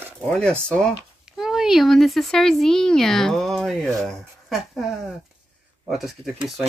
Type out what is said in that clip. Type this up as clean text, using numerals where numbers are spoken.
Olha só. Oi, é uma necessairezinha. Olha. Ó, tá escrito aqui só.